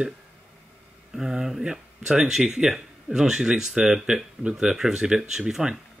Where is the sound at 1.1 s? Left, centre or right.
Centre.